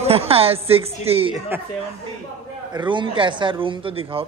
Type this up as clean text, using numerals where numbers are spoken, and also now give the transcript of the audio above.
60। Room कैसा है? Room तो दिखाओ।